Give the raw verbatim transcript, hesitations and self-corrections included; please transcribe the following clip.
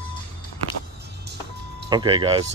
Okay, guys.